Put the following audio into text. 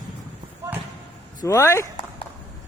สวย